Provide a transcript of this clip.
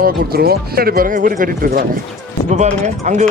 கொடுத்துருவோம். பின்னாடி பாருங்க, வீடு கட்டிட்டு இருக்காங்க. இப்போ பாருங்க, அங்கே.